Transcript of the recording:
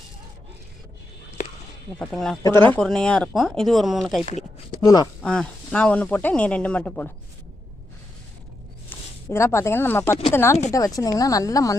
இது பார்த்தீங்களா, குருணை குருணையாக இருக்கும். இது ஒரு 3 கைப்பிடி. மூணா? ஆ, நான் ஒன்று போட்டேன், நீ 2 மட்டும் போடு. இதெல்லாம் பார்த்தீங்கன்னா நம்ம 10 நாள் கிட்ட வச்சுருந்தீங்கன்னா நல்லா மண்.